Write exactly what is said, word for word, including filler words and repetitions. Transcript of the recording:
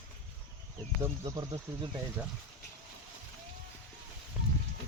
एकदम जबरदस्त रिझल्ट आहे याचा.